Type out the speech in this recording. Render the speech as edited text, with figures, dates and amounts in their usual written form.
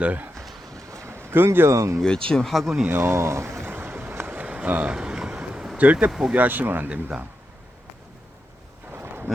긍정 외침 학원이요. 절대 포기하시면 안 됩니다.